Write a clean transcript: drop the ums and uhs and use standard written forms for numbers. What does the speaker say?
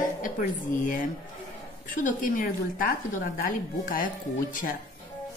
E përziejmë. Kështu do kemi rezultat që do na dali buka e kuqe.